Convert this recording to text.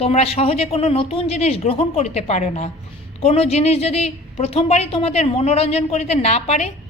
তোমরা সহজে কোনো নতুন জিনিস গ্রহণ করিতে পারো না। কোনো জিনিস যদি প্রথমবারই তোমাদের মনোরঞ্জন করিতে না পারে,